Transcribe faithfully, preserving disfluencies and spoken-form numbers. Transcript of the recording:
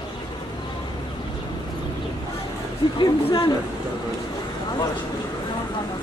Fikrim güzel mi?